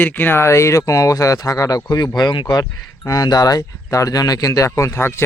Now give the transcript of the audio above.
কিনারা এইরকম অবস্থায় থাকাটা খুবই ভয়ঙ্কর দাঁড়ায়, তার জন্য কিন্তু এখন থাকছে।